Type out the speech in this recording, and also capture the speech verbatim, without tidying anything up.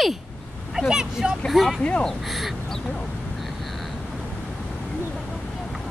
I can't jump. Uphill. Uphill.